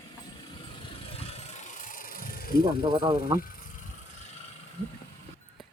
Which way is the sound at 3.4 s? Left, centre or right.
Left.